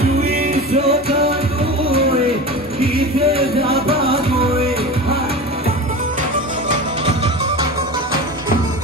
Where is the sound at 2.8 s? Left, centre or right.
Centre.